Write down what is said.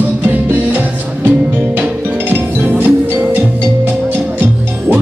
Comprenderás.